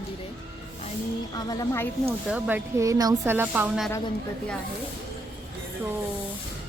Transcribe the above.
मंदिर आहे आणि आम्हाला माहीत नव्हतं, बट हे नवसाला पावणारा गणपती आहे. सो.